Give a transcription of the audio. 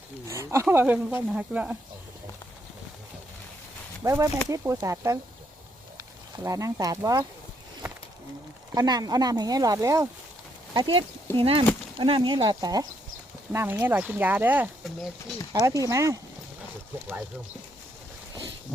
เอาว่าเป็นบ่หนักเนาะ เบิ่งเบิ่งแม่ที่ปูสาดกัน ลานั่งสาดบ่ เอาน้ำให้ยายหลอดเร็ว อาทิตย์นี่น้ำเอาน้ำให้ยายหลอดแต่ น้ำให้ยายหลอดกินยาเด้อ แม่ที่ เอาว่าพี่มา พวกหลายเครื่อง